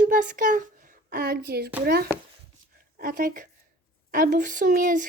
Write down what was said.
Baska, a gdzie jest góra? A tak, albo w sumie z